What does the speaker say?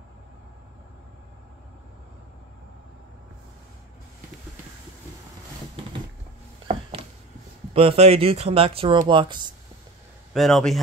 But if I do come back to Roblox, then I'll be